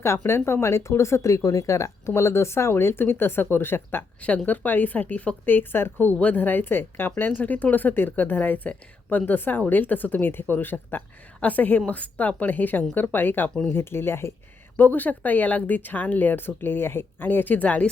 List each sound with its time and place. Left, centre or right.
0.0 s a woman's voice: left
13.5 s speech: centre
13.7 s a woman's voice: left; by 17.9 s centre